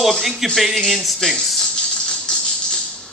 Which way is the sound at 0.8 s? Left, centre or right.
Centre.